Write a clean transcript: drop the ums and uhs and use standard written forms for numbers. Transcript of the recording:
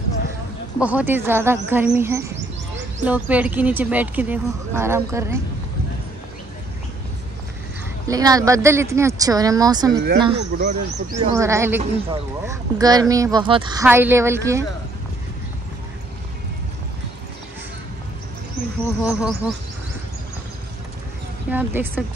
बहुत ही ज़्यादा गर्मी है। लोग पेड़ के नीचे बैठ के देखो आराम कर रहे हैं, लेकिन आज बादल इतने अच्छे हो रहे हैं, मौसम इतना हो रहा है, लेकिन गर्मी बहुत हाई लेवल की है। हो हो हो हो, ये आप देख सकते।